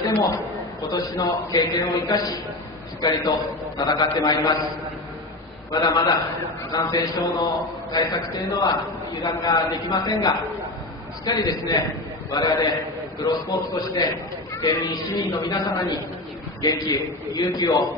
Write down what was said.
でも今年の経験を生かし、しっかりと戦ってまいります。まだまだ感染症の対策というのは油断ができませんが、しっかりですね、我々プロスポーツとして県民、市民の皆様に元気、勇気を。